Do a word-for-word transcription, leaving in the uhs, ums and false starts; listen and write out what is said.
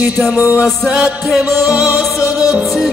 日も明後日もその次。